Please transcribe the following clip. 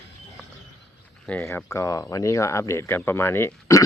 นี่ครับก็วันนี้ก็อัปเดตกันประมาณนี้